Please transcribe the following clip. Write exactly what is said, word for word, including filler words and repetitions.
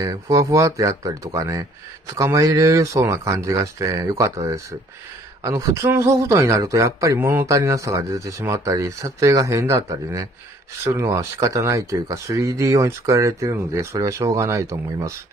ふわふわってやったりとかね、捕まえ入れそうな感じがして良かったです。あの、普通のソフトになるとやっぱり物足りなさが出てしまったり、撮影が変だったりね、するのは仕方ないというか、スリーディー用に作られているので、それはしょうがないと思います。